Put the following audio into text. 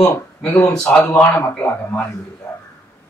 மிகவும் சாதுவான மக்களாக மாறிவிடுகிறார்கள்.